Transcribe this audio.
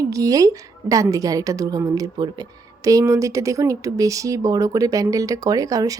গিয়েই ডান দিকে আরেকটা দুর্গা মন্দির পড়বে। তো এই মন্দিরটা দেখুন একটু বেশি বড় করে প্যান্ডেলটা করে, কারণ।